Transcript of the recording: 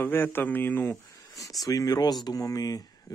Советами, ну, своїми роздумами.